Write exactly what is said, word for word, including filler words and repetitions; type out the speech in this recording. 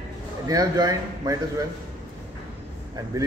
And you have joined, might as well. And believe.